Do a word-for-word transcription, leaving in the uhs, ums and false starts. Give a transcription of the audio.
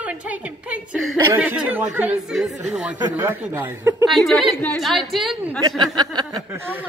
Doing taking pictures? But she didn't want you to, she didn't want you to recognize it. I didn't. I didn't. Oh.